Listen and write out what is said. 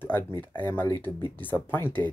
To admit I am a little bit disappointed.